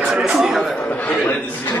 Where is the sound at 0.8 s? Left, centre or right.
Left.